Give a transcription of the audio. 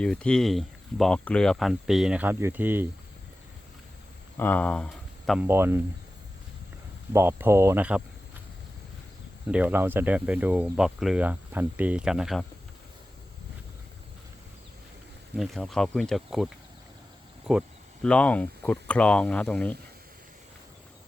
อยู่ที่บ่อเกลือพันปีนะครับ อยู่ที่ ตำบล บ่อโพนะครับ เดี๋ยวเราจะเดินไปดูบ่อเกลือพันปีกันนะครับ นี่ครับเขาเพิ่งจะขุดร่องขุดคลองนะครับตรงนี้